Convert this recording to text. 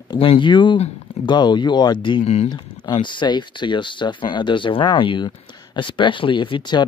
When you go, you are deemed unsafe to yourself and others around you, especially if you tell.